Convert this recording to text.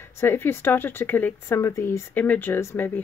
So if you started to collect some of these images, maybe